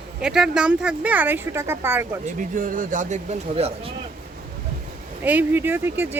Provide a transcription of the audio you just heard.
এটার দাম থাকবে 250 টাকা পার গজ। এই ভিডিওতে যা দেখবেন সবই 250। এই ভিডিও থেকে যে।